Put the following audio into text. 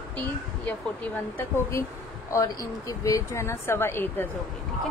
40 या 41 तक होगी और इनकी वेट जो है ना 1.25 गज होगी, ठीक है।